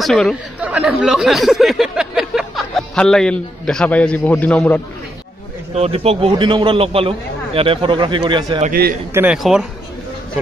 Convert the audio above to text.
আছোঁ বাৰু। ভাল লাগিল দেখা পাই আজি বহুত দিনৰ মূৰত। তো দীপক বহুত দিনৰ মূৰত লগ পালোঁ, ইয়াতে ফটোগ্ৰাফী কৰি আছে। বাকী কেনে খবৰ?